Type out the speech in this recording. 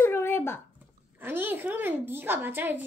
해봐. 아니, 그러면 네가 맞아야지.